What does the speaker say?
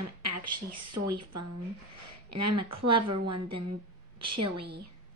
I'm actually Soifon, and I'm a clever one than Chili.